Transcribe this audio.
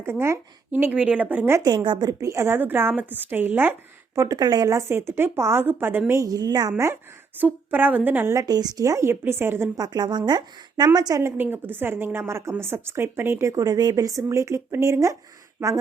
வணக்கங்க. இன்றைக்கி வீடியோவில் பாருங்கள், தேங்காய் பருப்பி, அதாவது கிராமத்து ஸ்டைலில் பொட்டுக்கடலையெல்லாம் சேர்த்துட்டு பாகு பதமே இல்லாமல் சூப்பராக வந்து நல்லா டேஸ்டியாக எப்படி செய்கிறதுன்னு பார்க்கலாம் வாங்க. நம்ம சேனலுக்கு நீங்கள் புதுசாக இருந்தீங்கன்னா மறக்காமல் சப்ஸ்கிரைப் பண்ணிவிட்டு கூடவே பெல் சிம்பிளே கிளிக் பண்ணிடுங்க. வாங்க.